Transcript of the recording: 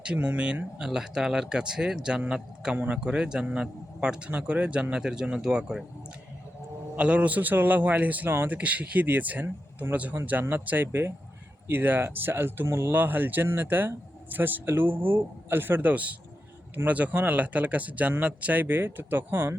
একটি মুমিন আল্লাহ তাআলার কাছে জান্নাত কামনা করে, জান্নাত প্রার্থনা করে, জান্নাতের জন্য দোয়া করে। আল্লাহ রসুল সাল্লাল্লাহু আলাইহি ওয়াসাল্লাম আমাদেরকে শিখিয়ে দিয়েছেন, তোমরা যখন জান্নাত চাইবে, ইদা সাআলতুমুল্লাহ আল জান্নাতা ফাসআলুহু আল ফেরদাউস, তোমরা যখন আল্লাহ তাআলার কাছে জান্নাত চাইবে তো তখন।